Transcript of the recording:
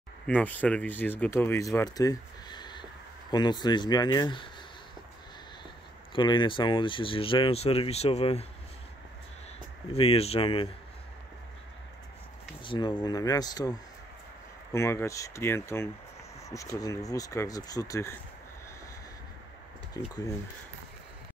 Nasz serwis jest gotowy i zwarty po nocnej zmianie. Kolejne samochody się zjeżdżają serwisowe. I wyjeżdżamy znowu na miasto. Pomagać klientom w uszkodzonych wózkach, zepsutych. Dziękujemy.